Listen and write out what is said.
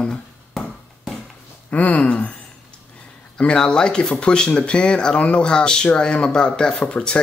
I mean, I like it for pushing the pen. I don't know how sure I am about that for protection.